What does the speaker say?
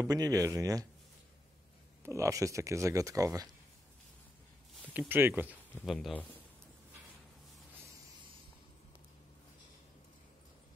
Albo nie wierzy, nie? To zawsze jest takie zagadkowe. Taki przykład wam dałem.